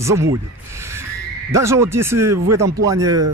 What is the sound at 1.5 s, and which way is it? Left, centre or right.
Speech, centre.